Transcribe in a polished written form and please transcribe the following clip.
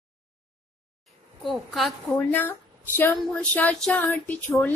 Coca Cola samosa chaat chhola.